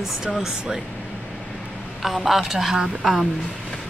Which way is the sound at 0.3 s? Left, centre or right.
Centre.